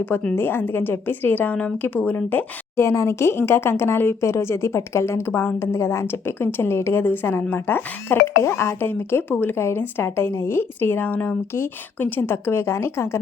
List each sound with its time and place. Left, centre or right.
0.3 s a woman's voice: left
2.7 s speech: left
6.2 s a woman's voice: left
7.0 s a woman's voice: left
8.4 s speech: left
8.9 s a woman's voice: left
9.6 s a woman's voice: left